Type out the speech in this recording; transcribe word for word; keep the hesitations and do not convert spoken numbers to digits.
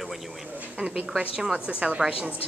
When you win. And the big question, what's the celebrations